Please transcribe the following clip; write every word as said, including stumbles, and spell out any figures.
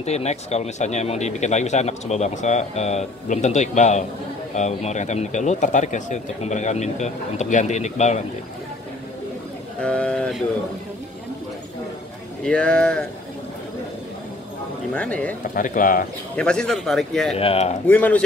Nanti next kalau misalnya emang dibikin lagi, misalnya Anak Sebuah Bangsa, eh, belum tentu Iqbal eh, memerankan Minke. Lu tertarik ya sih untuk memerankan Minke, untuk gantiin Iqbal nanti? Aduh. Ya gimana ya? Tertarik lah. Ya pasti tertarik ya. Ya. Bumi Manusia.